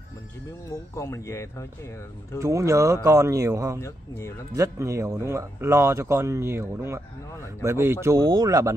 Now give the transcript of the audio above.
Mình chỉ muốn con mình về thôi chứ mình thương. Chú nhớ con nhiều không? Rất nhiều lắm. Rất nhiều đúng không ạ? Lo cho con nhiều đúng không ạ? Bởi vì chú là bản.